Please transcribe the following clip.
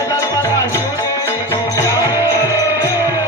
Narmada Shivneri.